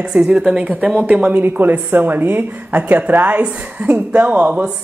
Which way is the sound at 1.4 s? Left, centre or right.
Right.